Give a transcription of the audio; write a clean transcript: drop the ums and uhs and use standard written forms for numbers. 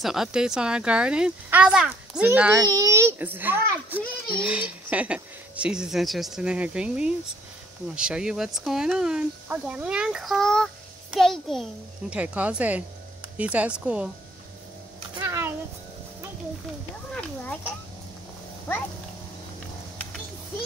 Some updates on our garden. She's just interested in her green beans. I'm going to show you what's going on. Okay, I'm going to call Zayden. Okay, call Zay. He's at school. Hi. Hi, Zayden. You want what? What?